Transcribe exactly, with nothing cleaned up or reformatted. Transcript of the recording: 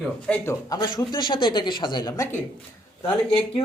এই তো আমরা সূত্রের সাথে এটাকে সাজাইলাম নাকি? তাহলে এ কিউব।